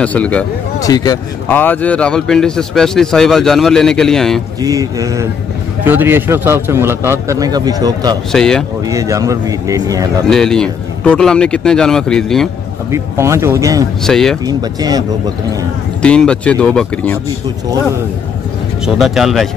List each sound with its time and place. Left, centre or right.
0.0 s a man's voice: centre
4.6 s a man's voice: centre
8.3 s a man's voice: centre
8.8 s a man's voice: centre
10.3 s a man's voice: centre
12.9 s a man's voice: centre
14.0 s a man's voice: centre
14.4 s a man's voice: centre
16.0 s a man's voice: centre
18.9 s a man's voice: centre